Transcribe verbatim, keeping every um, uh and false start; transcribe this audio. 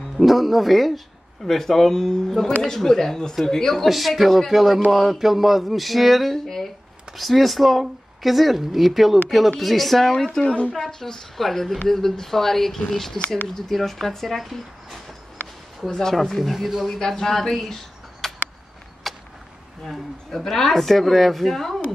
Não, não vês? Vês, estava uma coisa escura. Não sei o que. Eu Mas pelo, pela mo, pelo modo de mexer, é. Percebia-se logo. Quer dizer, e pelo, pela aqui, posição e tudo. Aos pratos, não se recorda de, de, de falarem aqui disto do centro do tiro aos pratos, era aqui. Com as altas individualidades do país. Abraço. Até breve. Então.